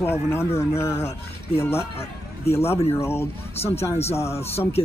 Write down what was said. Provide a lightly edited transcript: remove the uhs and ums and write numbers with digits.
12 and under, and they're the 11-year-old. Sometimes some kids.